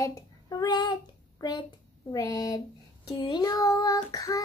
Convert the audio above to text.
Red, red, red, red. Do you know what color?